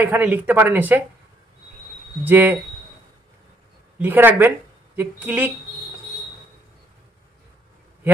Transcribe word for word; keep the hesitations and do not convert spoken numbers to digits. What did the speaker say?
এখানে লিখতে পারেন এসে যে লিখে রাখবেন যে ক্লিক।